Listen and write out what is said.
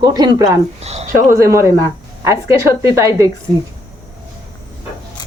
কঠিন প্রাণ, সহজে মরে না। আজকে সত্যি তাই দেখছি।